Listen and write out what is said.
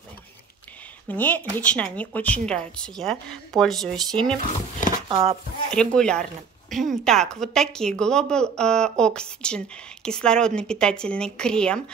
Мне лично они очень нравятся. Я пользуюсь ими регулярно. Так, вот такие Global Oxygen кислородный питательный крем.